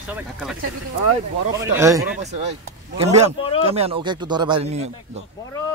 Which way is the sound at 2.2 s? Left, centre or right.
Centre.